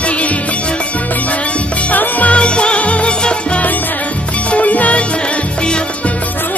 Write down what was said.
Ama.